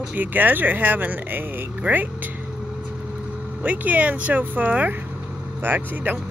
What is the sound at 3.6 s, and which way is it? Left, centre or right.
Speech, centre.